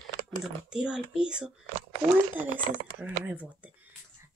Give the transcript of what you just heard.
Cuando lo tiro al piso, ¿cuántas veces rebote?